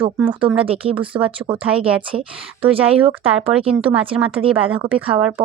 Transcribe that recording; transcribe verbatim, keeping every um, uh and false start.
চোখ মুখ তোমরা দেখেই বুঝতে পারছো কোথায় গেছে। তো যাই হোক, তারপরে কিন্তু মাছের মাথা দিয়ে বাঁধাকপি খাওয়ার পর।